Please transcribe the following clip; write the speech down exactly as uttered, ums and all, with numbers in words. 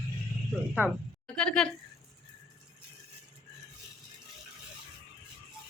हं, थांब, कर कर.